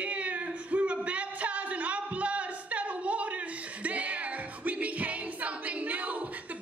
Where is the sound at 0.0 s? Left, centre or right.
Right.